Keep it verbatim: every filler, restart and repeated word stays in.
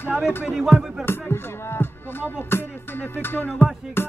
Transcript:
La vez, pero igual voy perfecto. Como vos querés, el efecto no va a llegar.